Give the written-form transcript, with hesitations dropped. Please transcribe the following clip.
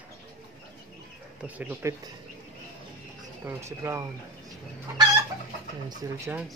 Ito si Lupit. Si Percy Brown. Pencil dyan.